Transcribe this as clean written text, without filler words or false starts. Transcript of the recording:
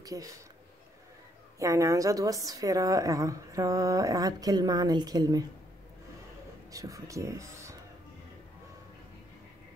كيف يعني عن جد وصفة رائعة رائعة بكل معنى الكلمة. شوفوا كيف.